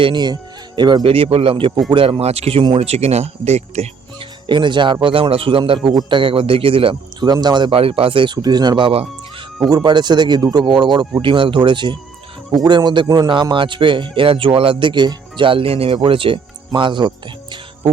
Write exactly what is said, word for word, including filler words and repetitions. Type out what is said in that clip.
নিয়ে এবার বেরিয়ে পড়লাম যে পুকুরে আর মাছ কিছু মরেছে কিনা দেখতে। এখানে যাওয়ার পথে আমরা সুদামদার পুকুরটাকে একবার দেখিয়ে দিলাম। সুদামদা আমাদের বাড়ির পাশে, সুতৃষ্ণার বাবা। পুকুর পাড়ে এসে দেখি দুটো বড় বড় পুঁটি মাছ ধরেছে। পুকুরের মধ্যে কোনো না মাছ পেয়ে এরা জলার দিকে জাল নিয়ে নেমে পড়েছে মাছ ধরতে।